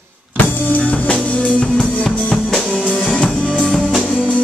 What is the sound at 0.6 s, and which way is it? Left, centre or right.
Music, left.